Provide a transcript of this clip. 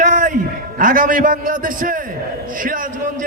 চাই আগামী বাংলাদেশে সিরাজগঞ্জের।